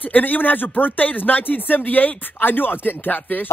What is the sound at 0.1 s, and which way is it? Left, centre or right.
Speech, left.